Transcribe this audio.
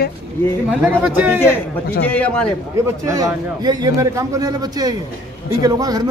ये मोहल्ले के बच्चे हैं, भतीजे हैं हमारे, ये बच्चे हैं, ये मेरे काम करने वाले बच्चे हैं, ये इनके लोग घर में।